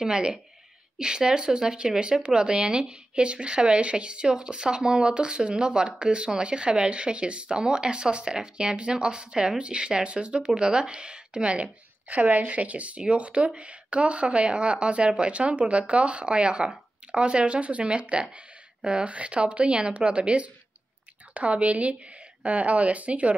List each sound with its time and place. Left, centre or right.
0.0 s speech: right
12.1 s a woman's voice: right